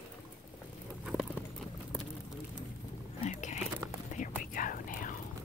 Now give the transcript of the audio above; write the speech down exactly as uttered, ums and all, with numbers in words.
Okay, there we go now.